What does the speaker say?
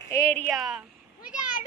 Area. मुझे।